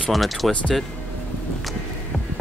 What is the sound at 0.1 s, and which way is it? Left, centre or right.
Speech, centre.